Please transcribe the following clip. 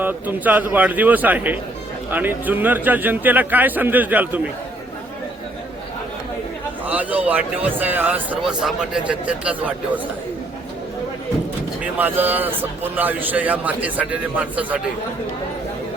तुमचा आज वाढदिवस आहे आणि जुन्नरच्या जनतेला काय संदेश द्याल तुम्ही? हा जो वाढदिवस आहे हा सर्वसामान्य जनतेतलाच वाढदिवस आहे. मी माझं संपूर्ण आयुष्य या मातीसाठी आणि माणसासाठी.